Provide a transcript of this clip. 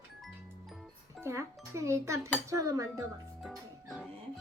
자, 일단 배처럼 만들어봤어. 네.